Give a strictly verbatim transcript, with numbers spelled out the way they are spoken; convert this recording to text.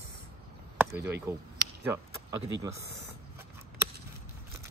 それでは行こう。じゃあ開けていきます。